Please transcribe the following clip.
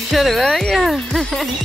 Kör iväg.